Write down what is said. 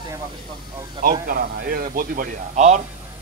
Out कराना, ये बहुत ही बढ़िया। और?